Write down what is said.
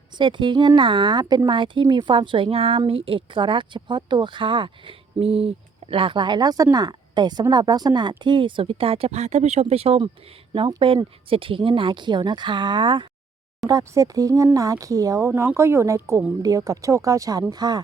เศรษฐีเงินหนาเป็นไม้ที่มีความสวยงามมีเอกลักษณ์เฉพาะตัวค่ะ มีหลากหลายลักษณะ แต่สำหรับลักษณะที่โสภิตาจะพาท่านผู้ชมไปชม น้องเป็นเศรษฐีเงินหนาเขียวนะคะ สำหรับเศรษฐีเงินหนาเขียว น้องก็อยู่ในกลุ่มเดียวกับโชคเก้าชั้นค่ะ